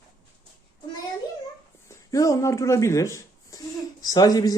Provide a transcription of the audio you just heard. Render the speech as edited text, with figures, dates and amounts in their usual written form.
Bunları alayım mı? Yok, onlar durabilir. Sadece bize